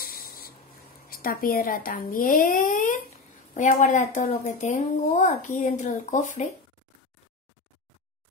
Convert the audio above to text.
Esta piedra también. Voy a guardar todo lo que tengo aquí dentro del cofre.